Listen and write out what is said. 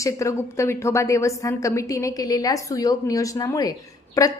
क्षेत्र गुप्त विठोबा देवस्थान कमिटीने केलेल्या सुयोग नियोजनामुळे.